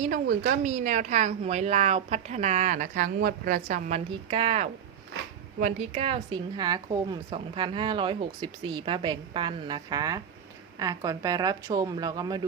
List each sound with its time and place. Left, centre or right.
0.0 s a woman's voice: right; by 12.4 s centre